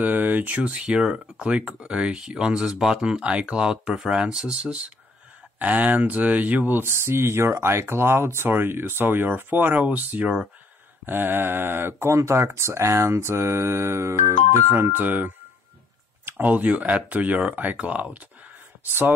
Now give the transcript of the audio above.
choose here, click on this button iCloud Preferences, and you will see your iCloud, so your photos, your contacts, and different all you add to your iCloud. So.